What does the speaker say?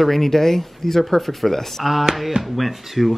A rainy day, these are perfect for this. I went to